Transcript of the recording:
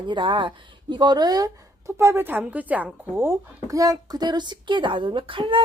아니라 이거를 톱밥에 담그지 않고 그냥 그대로 식게 놔두면 칼라.